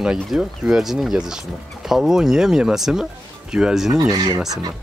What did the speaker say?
Gidiyor, güvercinin gezişi mi? Tavuğun yem yemesi mi? Güvercinin yem yemesi mi?